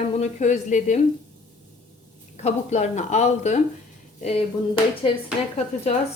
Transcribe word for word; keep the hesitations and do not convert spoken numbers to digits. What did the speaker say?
Ben bunu közledim. Kabuklarını aldım. Bunu da içerisine katacağız.